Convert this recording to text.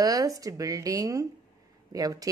First building we have.